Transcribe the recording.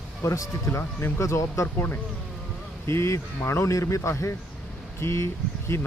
परिस्थितीला नेमकं जबाबदार कोण आहे? ही मानवनिर्मित आहे की ही?